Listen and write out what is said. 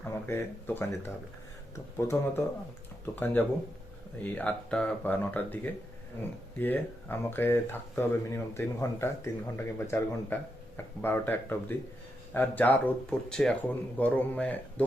আমাকে দোকান যেতে হবে। তো প্রথমত দোকান যাব এই 8টা বা 9টার দিকে, গিয়ে আমাকে থাকতে হবে মিনিমাম 3 ঘন্টা, 3 ঘন্টা কিংবা 4 ঘন্টা, 12টা 1টা অবধি। আর যা রোদ পড়ছে এখন গরমে।